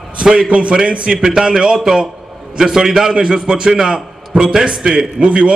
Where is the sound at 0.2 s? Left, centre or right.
Right.